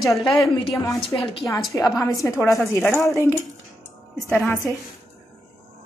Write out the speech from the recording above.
जल रहा है मीडियम आंच पे, हल्की आंच पे। अब हम इसमें थोड़ा सा ज़ीरा डाल देंगे इस तरह से।